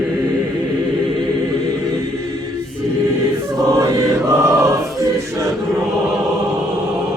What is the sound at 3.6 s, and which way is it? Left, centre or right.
Choir, right.